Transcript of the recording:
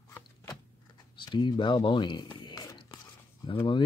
Steve Balboni. Another one of